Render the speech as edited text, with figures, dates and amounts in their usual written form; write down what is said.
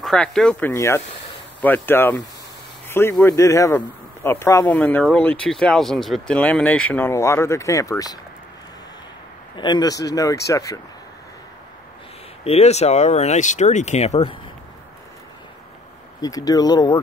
Cracked open yet, but Fleetwood did have a problem in the early 2000s with delamination on a lot of their campers, and this is no exception. It is, however, a nice sturdy camper. You could do a little work.